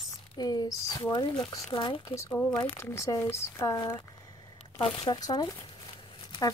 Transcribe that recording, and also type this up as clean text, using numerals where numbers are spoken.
Is what it looks like. It's all white and it says Ultrex on it. I've